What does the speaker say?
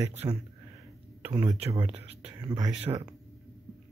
Action दोनों ज़बरदस्त है भाई साहब।